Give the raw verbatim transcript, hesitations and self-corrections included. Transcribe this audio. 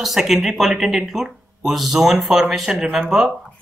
Secondary pollutant include ozone formation. Remember,